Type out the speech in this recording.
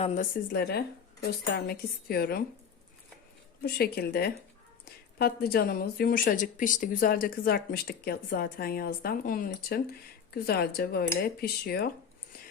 Da sizlere göstermek istiyorum. Bu şekilde patlıcanımız yumuşacık pişti. Güzelce kızartmıştık zaten yazdan. Onun için güzelce böyle pişiyor.